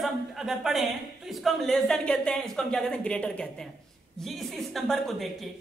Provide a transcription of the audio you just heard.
हम अगर पढ़ें तो इसको हम लेस देन कहते हैं, इसको हम क्या कहते हैं, ग्रेटर कहते हैं। ये इस नंबर को देख के।